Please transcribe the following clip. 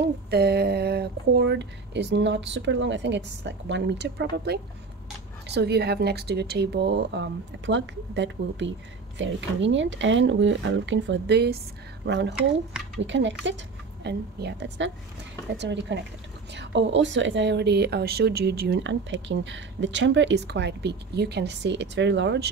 The cord is not super long. I think it's like 1 meter probably. So if you have next to your table a plug, that will be very convenient. And we are looking for this round hole. We connect it, and yeah, that's done. That's already connected. Oh, also, as I already showed you during unpacking, the chamber is quite big. You can see it's very large.